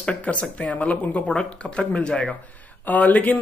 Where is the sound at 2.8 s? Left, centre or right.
Left.